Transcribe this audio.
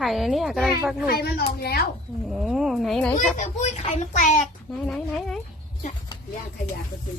ข่นะเนี่ยกำลังฟักลูก ไข่มันออกแล้ว โอ้ไหนไหนครับ แต่ปุ้ยไข่มันแตก ไหนไหนไหนไหน ย่างขยะก็กิน